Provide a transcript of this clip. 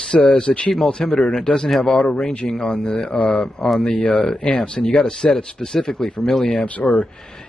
It's a cheap multimeter, and it doesn't have auto ranging on the amps, and you got to set it specifically for milliamps, or